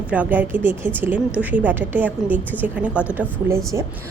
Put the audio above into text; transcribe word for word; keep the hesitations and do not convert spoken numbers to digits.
ব্লগে আর কি দেখেছিলাম। তো সেই ব্যাটারটাই এখন দেখছি যে এখানে কতটা ফুলেছে।